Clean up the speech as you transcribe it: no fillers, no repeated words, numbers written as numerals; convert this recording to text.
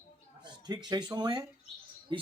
ঠিক সেই সময়ে।